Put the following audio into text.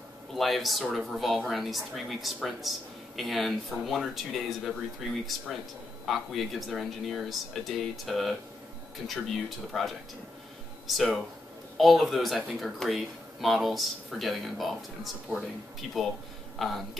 Lives sort of revolve around these 3-week sprints, and for 1 or 2 days of every 3-week sprint, Acquia gives their engineers a day to contribute to the project. So all of those, I think, are great models for getting involved and supporting people.